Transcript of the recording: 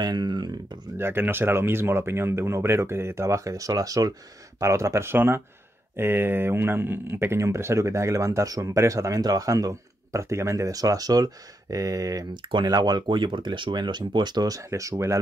Ya que no será lo mismo la opinión de un obrero que trabaje de sol a sol para otra persona, un pequeño empresario que tenga que levantar su empresa también trabajando prácticamente de sol a sol, con el agua al cuello porque le suben los impuestos, le sube la